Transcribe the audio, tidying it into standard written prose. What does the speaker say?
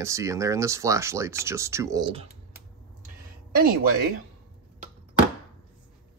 See in there, and this flashlight's just too old. Anyway,